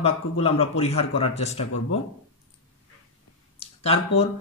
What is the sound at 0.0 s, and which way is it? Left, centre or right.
A man's voice, centre.